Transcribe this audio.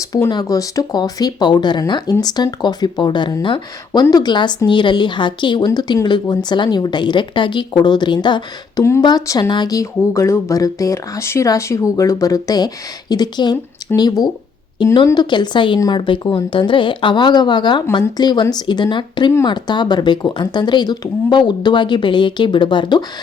Spoon ಆಗುವಷ್ಟು coffee ಪೌಡರನ್ನು, instant coffee ಪೌಡರನ್ನು ಒಂದು glass ನೀರಲ್ಲಿ ಹಾಕಿ ಒಂದು ತಿಂಗಳಿಗೆ ಒಂದು ಸಲ ನೀವು ಡೈರೆಕ್ಟಾಗಿ ಕೊಡೋದ್ರಿಂದ ತುಂಬ ಚೆನ್ನಾಗಿ ಹೂಗಳು ಬರುತ್ತೆ, ರಾಶಿ ರಾಶಿ ಹೂಗಳು ಬರುತ್ತೆ. ಇದಕ್ಕೆ ನೀವು ಇನ್ನೊಂದು ಕೆಲಸ ಏನು ಮಾಡಬೇಕು ಅಂತಂದರೆ, ಅವಾಗವಾಗ ಮಂತ್ಲಿ ಒನ್ಸ್ ಇದನ್ನು ಟ್ರಿಮ್ ಮಾಡ್ತಾ ಬರಬೇಕು. ಅಂತಂದರೆ ಇದು ತುಂಬ ಉದ್ದವಾಗಿ ಬೆಳೆಯೋಕ್ಕೆ ಬಿಡಬಾರ್ದು.